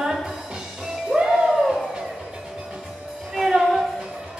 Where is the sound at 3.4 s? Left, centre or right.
Centre.